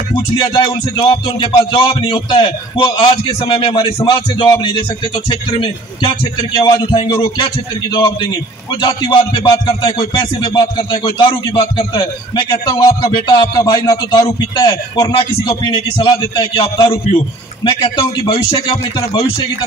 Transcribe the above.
पूछ लिया जाए उनसे जवाब, तो उनके पास जवाब नहीं होता है। वो आज के समय में हमारे समाज से जवाब नहीं दे सकते, तो क्षेत्र में क्या क्षेत्र की आवाज उठाएंगे और वो क्या क्षेत्र की जवाब देंगे। वो जातिवाद पे बात करता है, कोई पैसे पे बात करता है, कोई दारू की बात करता है। मैं कहता हूँ आपका बेटा, आपका भाई ना तो दारू पीता है और ना किसी को पीने की सलाह देता है कि आप दारू पियो। मैं कहता हूँ कि भविष्य के अपनी तरफ, भविष्य की तरफ।